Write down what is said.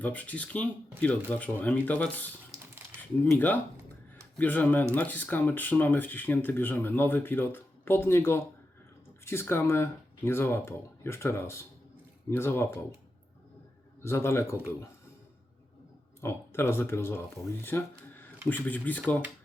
Dwa przyciski, pilot zaczął emitować, miga. Bierzemy, naciskamy, trzymamy wciśnięty, bierzemy nowy pilot, pod niego wciskamy, nie załapał. Jeszcze raz, nie załapał. Za daleko był. O, teraz dopiero załapał, widzicie? Musi być blisko.